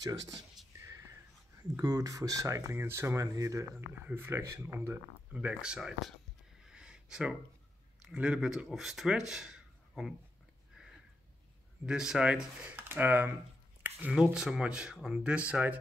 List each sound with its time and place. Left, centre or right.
0.0 s speech: right
0.8 s whispering: right
1.6 s speech: right
2.7 s speech: right
3.3 s speech: right
4.1 s speech: right
5.3 s speech: centre
6.7 s a sound: centre
8.0 s speech: centre
11.8 s speech: centre
12.8 s speech: right
14.3 s speech: centre